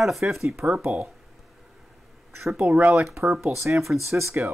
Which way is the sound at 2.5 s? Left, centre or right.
Right.